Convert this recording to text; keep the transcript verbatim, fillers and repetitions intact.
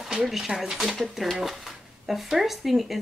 We're just trying to zip it through. The first thing is